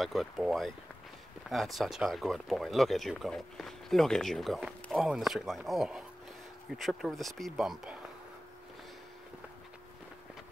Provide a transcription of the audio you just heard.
A good boy. That's such a good boy. Look at you go. Look at you go. All in a straight line. Oh, you tripped over the speed bump.